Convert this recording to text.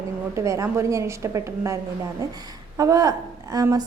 ഇങ്ങോട്ട് വരാൻ പോലും ഞാൻ ഇഷ്ടപ്പെട്ടിട്ടുണ്ടായിരുന്നില്ല എന്ന്. അപ്പോൾ.